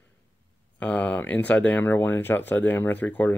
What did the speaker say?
Inside diameter 1 inch, outside diameter 3/4.